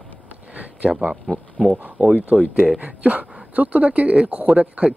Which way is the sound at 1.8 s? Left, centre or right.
Right.